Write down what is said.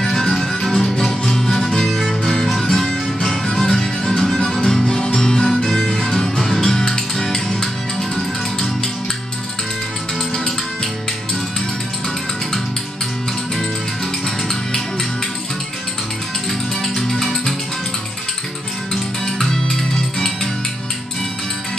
(no speech)